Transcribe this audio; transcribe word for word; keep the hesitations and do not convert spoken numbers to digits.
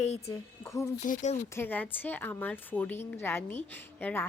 এই যে ঘুম থেকে উঠে গেছে আমার ফড়িং রানী।